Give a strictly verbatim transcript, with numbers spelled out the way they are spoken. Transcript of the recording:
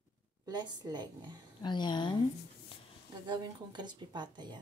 Bless leg. Ayan. Gagawin kong crispy pata yan.